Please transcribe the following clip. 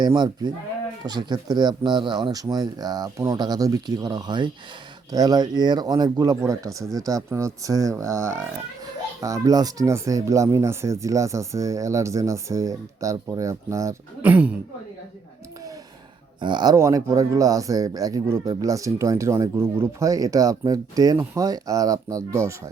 MRP. তো সেক্ষেত্রে আপনার অনেক সময় 15 টাকাতেও বিক্রি করা হয়। তো এর অনেকগুলো প্রোডাক্ট আছে, যেটা আপনার হচ্ছে ব্লাস্টিন আছে, ব্লামিন আছে, জিলাস আছে, অ্যালার্জেন আছে, তারপরে আপনার আরও অনেক প্রোডাক্টগুলো আছে একই গ্রুপের। ব্লাস্টিন 20-র অনেকগুলো গ্রুপ হয়, এটা আপনার 10 হয় আর আপনার 10 হয়।